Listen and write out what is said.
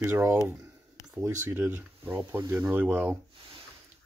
These are all fully seated. They're all plugged in really well.